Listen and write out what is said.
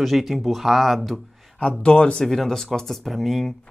Jeito emburrado. Adoro você virando as costas para mim.